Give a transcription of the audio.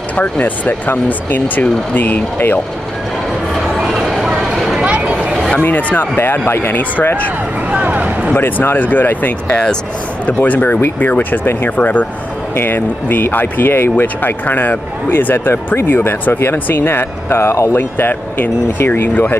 Tartness that comes into the ale. I mean, it's not bad by any stretch, but it's not as good, I think, as the Boysenberry Wheat Beer, which has been here forever, and the IPA, which I kind of is at the preview event. So if you haven't seen that, I'll link that in here. You can go ahead.